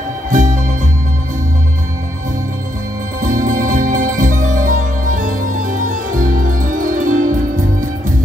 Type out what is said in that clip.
(no speech)